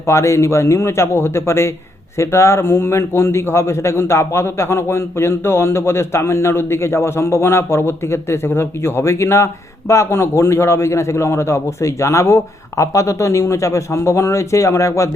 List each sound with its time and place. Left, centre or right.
0.0 s a man's voice: left